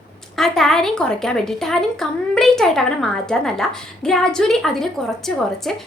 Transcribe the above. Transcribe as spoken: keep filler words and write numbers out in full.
ആ ടാനിങ് കുറയ്ക്കാൻ വേണ്ടി, ടാനിങ് കംപ്ലീറ്റ് ആയിട്ട് അങ്ങനെ മാറ്റാന്നല്ല, ഗ്രാജ്വലി അതിനെ കുറച്ച് കുറച്ച്.